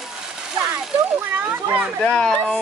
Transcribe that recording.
It's going down.